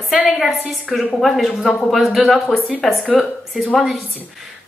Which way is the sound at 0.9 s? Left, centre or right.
Centre.